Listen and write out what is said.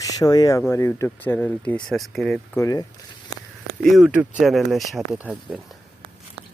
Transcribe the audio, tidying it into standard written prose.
অবশ্যই আমার ইউটিউব চ্যানেলটি সাবস্ক্রাইব করে ইউটিউব চ্যানেলের সাথে থাকবেন।